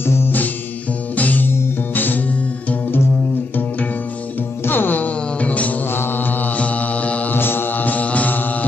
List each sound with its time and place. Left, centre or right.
0.0 s music: left
1.1 s music: left
4.6 s music: left
5.9 s mantra: left
6.5 s mantra: left
7.3 s mantra: left